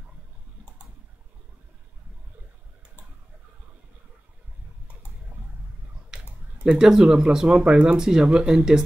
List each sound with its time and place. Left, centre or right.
6.0 s speech: centre